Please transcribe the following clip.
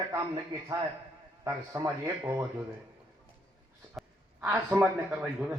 કામ નક્કી થાય ત્યારે સમાજ એક હોવો જોઈએ. આ સમાજને કરવાની જરૂર.